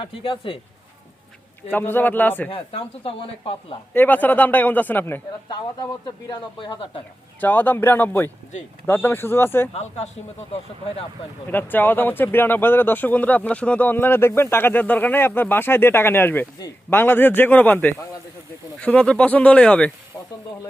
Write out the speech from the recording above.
ঠিক আছে। চামচা পাতলা আছে? হ্যাঁ, চামচা অনেক পাতলা। এই বাচ্চাটার দামটা কেমন যাচ্ছেন আপনি? এটা চাওয়া দাম হচ্ছে 92,000 টাকা। চাওয়া দাম 92। জি। দরদামের সুযোগ আছে? হালকা সীমিত, দর্শক ভাইরা আপ্যায়ন করবে। এটা চাওয়া দাম হচ্ছে 92,000। দর্শক বন্ধুরা, আপনারা শুধুমাত্র অনলাইনে দেখবেন, টাকা দেওয়ার দরকার নেই, আপনার বাসায় দিয়ে টাকা নিয়ে আসবে। জি। বাংলাদেশের যে কোনো প্রান্তে। বাংলাদেশের যে কোনো। শুধুমাত্র পছন্দ হলেই হবে। পছন্দ হলে।